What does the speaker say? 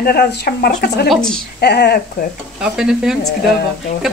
أنا راه شحال من مرة كتغلبني هكاك. عارفه أنا فهمتك دابا.